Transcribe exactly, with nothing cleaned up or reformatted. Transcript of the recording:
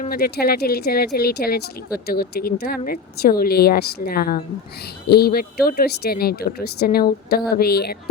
মধ্যে ঠেলাঠেলি ঠেলাঠেলি ঠেলাঠেলি করতে করতে কিন্তু আমরা চলে আসলাম। এইবার টোটো স্ট্যান্ডে, টোটো স্ট্যান্ডে উঠতে হবে। এত।